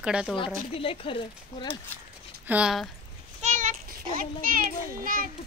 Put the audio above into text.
कड़ा तोड़ रहा है। दिलंय खरं. हाँ.